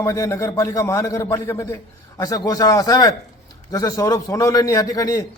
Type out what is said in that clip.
मध्ये नगरपालिका, महानगरपालिकेमध्ये अशा गोशाळा असाव्यात. जसं सौरभ सोनवलेंनी या ठिकाणी.